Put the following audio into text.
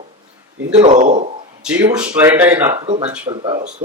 ఇందులో జీవుడు స్ట్రైట్ అయినప్పుడు మంచి ఫలితాలు వస్తూ.